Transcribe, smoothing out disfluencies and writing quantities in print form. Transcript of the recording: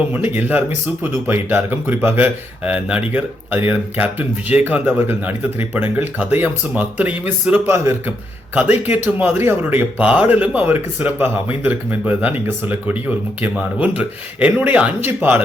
எல்லாருமே super duper ஹிட்டா இருக்கும். குறிப்பாக நடிகர் அதே நேரம் கேப்டன் விஜயகாந்த் அவர்கள் நடித்த திரைப்படங்கள் கதை அம்சம் அத்தனையுமே சிறப்பாக இருக்கும். கதைக்கேற்ற மாதிரி அவருடைய பாடலும் அவருக்கு சிறப்பாக அமைந்திருக்கும் என்பதுதான் இங்க சொல்லக்கூடிய ஒரு முக்கியமான ஒன்று. என்னுடைய 5 பாடல்.